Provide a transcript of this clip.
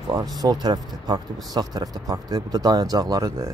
Sol tərəfdə parkdır, bu sağ tərəfdə parkdır. Bu da dayanacaqlarıdır.